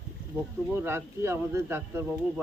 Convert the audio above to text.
বক্তব্য রাখছি আমাদের ডাক্তারবাবু।